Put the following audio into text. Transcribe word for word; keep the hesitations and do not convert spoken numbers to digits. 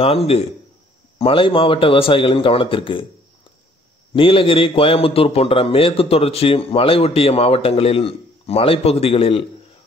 நான்கு. மலை மாவட்ட விவசாயிகளின் கவனத்திற்கு. நீலகிரி, கோயம்புத்தூர் போன்ற மேற்கு தொடர்ச்சி மலை ஒட்டிய மாவட்டங்களில் மலைப்பகுதிகளில்.